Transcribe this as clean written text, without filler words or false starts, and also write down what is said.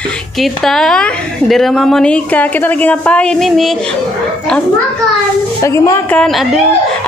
Kita di rumah Monica. Kita lagi ngapain ini? Makan. Lagi makan. Aduh.